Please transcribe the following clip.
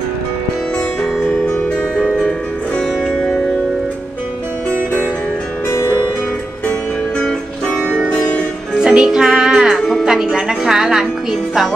สวัสดีค่ะ พบกันอีกแล้วนะคะ ร้าน Queen Flower.